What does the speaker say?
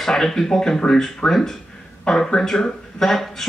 Sighted people can produce print on a printer. That